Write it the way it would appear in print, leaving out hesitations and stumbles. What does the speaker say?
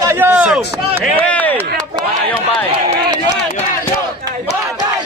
6. ¡Hey! Batallón, bye.